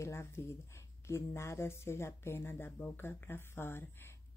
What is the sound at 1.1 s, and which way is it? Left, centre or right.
Speech, left.